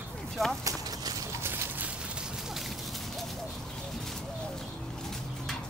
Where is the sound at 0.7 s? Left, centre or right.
Right.